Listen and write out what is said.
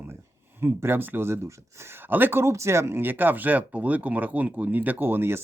Прям сльози душать. Але корупція, яка вже по великому рахунку ні для кого не є.